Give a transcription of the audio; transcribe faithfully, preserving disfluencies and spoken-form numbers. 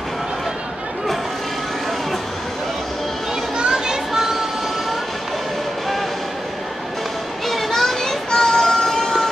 ビールどうですか？ビールどうですか？